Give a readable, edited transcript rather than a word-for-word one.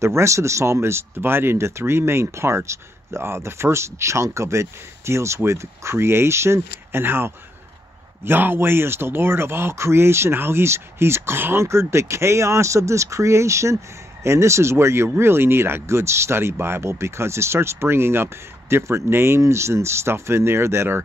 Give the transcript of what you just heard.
The rest of the psalm is divided into three main parts. The first chunk of it deals with creation and how Yahweh is the Lord of all creation, how he's conquered the chaos of this creation. And this is where you really need a good study Bible, because it starts bringing up different names and stuff in there that are